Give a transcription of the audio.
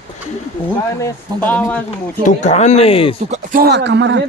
Tucanes, pavas, mucho. Tucanes. Soba, cámara.